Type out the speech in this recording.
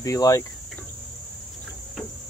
Be like.